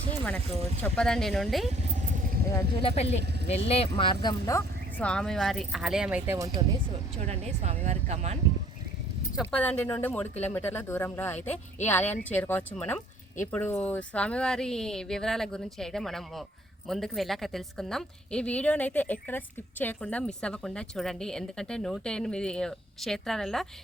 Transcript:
మనకు చొప్పదండి నుండి జూలపల్లి వెళ్ళే మార్గంలో స్వామివారి ఆలయం అయితే ఉంటుంది. సో చూడండి స్వామివారి కమాన్. చొప్పదండి నుండి 3 కిలోమీటర్ల దూరంలో అయితే ఈ ఆలయాన్ని చేరుకోవచ్చు మనం. ఇప్పుడు స్వామివారి వివరాల గురించి అయితే మనము ముందుకు వెళ్ళాక తెలుసుకుందాం. ఈ వీడియోనైతే ఎక్కడ స్కిప్ చేయకుండా మిస్ అవ్వకుండా చూడండి. ఎందుకంటే 108 క్షేత్రాలలో